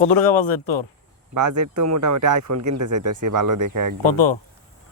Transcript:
কত টাকা বাজেট তোর? বাজেট তো মোটামুটি আইফোন কিনতে চাইতেছি, ভালো দেখে একদম। কত?